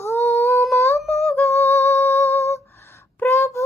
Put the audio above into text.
హోమముగా. ప్రభు.